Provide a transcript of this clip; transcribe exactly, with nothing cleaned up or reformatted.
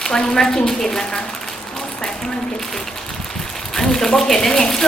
วันนี้มากินเผ็ดนะคะต้องใส่ให้มันเผ็ดๆอันนี้ก็บ่เผ็ดนะเนี่ย.